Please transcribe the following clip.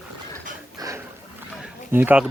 ये कागद।